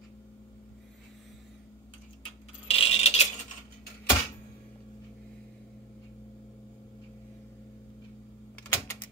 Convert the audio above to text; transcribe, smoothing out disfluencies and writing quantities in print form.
(no speech)